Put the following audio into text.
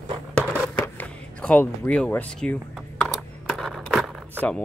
It's called Real Rescue. Something.